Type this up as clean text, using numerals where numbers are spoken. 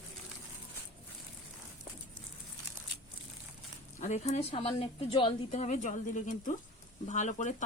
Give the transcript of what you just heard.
আর এখানে সামান্য একটু জল দিতে হবে, জল দিলে কিন্তু ভালো করে।